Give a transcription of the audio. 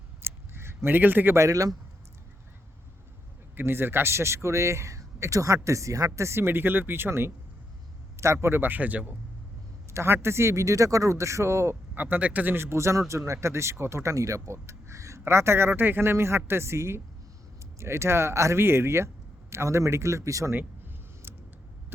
Medical থেকে বাইরে এলাম, নিজের কাজ শেষ করে একটু হাঁটতেছি হাঁটতেছি মেডিকেলের পিছনেই, তারপরে বাসায় যাব। তা হাঁটতেছি, এই ভিডিওটা করার উদ্দেশ্য আপনাদের একটা জিনিস বোঝানোর জন্য, একটা দেশ কতটা নিরাপদ। রাত 11টা এখানে আমি হাঁটতেছি, এটা আরবি এরিয়া, আমাদের মেডিকেলের পিছনে।